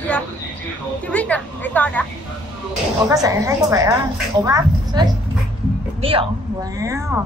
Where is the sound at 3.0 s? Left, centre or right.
Centre.